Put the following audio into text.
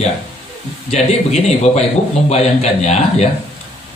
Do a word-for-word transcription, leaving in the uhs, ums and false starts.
Ya. Jadi begini Bapak Ibu membayangkannya ya.